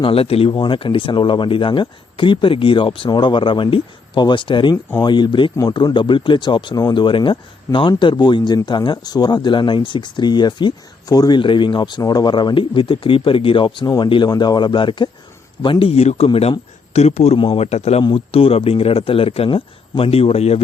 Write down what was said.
நல்ல தெளிவான கண்டிஷனில் உள்ள வண்டி தாங்க. க்ரீப்பர் கீர் ஆப்ஷனோட வர்ற வண்டி. Power steering, oil break மற்றும் டபுள் கிளச் ஆப்ஷனும் வந்து வருங்க. நான் டர்போ இன்ஜின் தாங்க. ஸ்வராஜில் 963 FE 4 wheel driving ஆப்ஷனோட வர்ற வண்டி. வித் க்ரீப்பர் கீர் ஆப்ஷனும் வண்டியில் வந்து அவைலபிளாக இருக்குது. வண்டி இருக்கும் இடம் திருப்பூர் மாவட்டத்தில் முத்தூர் அப்படிங்கிற இடத்துல இருக்காங்க. வண்டியுடைய